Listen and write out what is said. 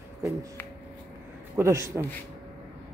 Конечно. Куда ж там?